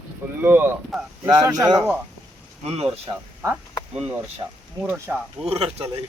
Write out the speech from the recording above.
Full. ಎಷ್ಟು ವರ್ಷ love? 3 ವರ್ಷ. ಹಾ? 3 ವರ್ಷ. 3 ವರ್ಷ. 3 ವರ್ಷ.